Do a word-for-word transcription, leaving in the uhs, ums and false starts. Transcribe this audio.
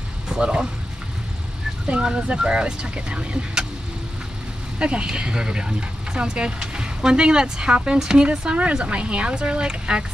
This little thing on the zipper, I always tuck it down in. Okay. I'm gonna go behind you. Sounds good. One thing that's happened to me this summer is that my hands are like